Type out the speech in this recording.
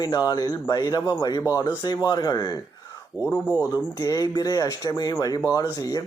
நாளில் பைரவ வழிபாடு செய்வார்கள். ஒருபோதும் தேய்பிறை அஷ்டமி வழிபாடு செய்ய.